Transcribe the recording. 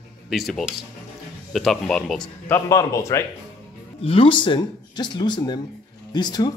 These two bolts. The top and bottom bolts. Top and bottom bolts, right? Loosen, just loosen them. These two.